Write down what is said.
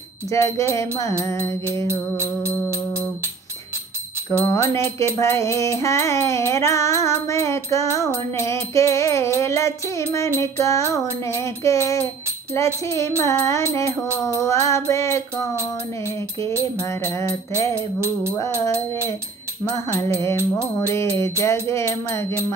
जगमग हो। कौन के भय है राम, कौन के लक्ष्मण, कौन के लक्ष्मण हो, अब कौन के भरत भुवर, महल मोरे जगमग।